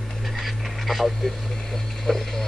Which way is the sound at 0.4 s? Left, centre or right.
Centre.